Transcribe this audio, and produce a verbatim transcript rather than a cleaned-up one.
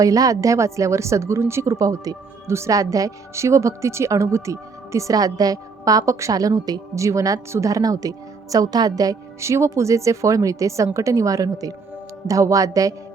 पहिला अध्याय वाचल्यावर सद्गुरूंची कृपा होते. दुसरा अध्याय शिवभक्तीची अनुभूती. तिसरा अध्याय पापक्षालन होते, जीवनात सुधारणा होते. चौथा अध्याय शिवपूजेचे फळ मिळते, संकट निवारण होते. दहावा अध्याय.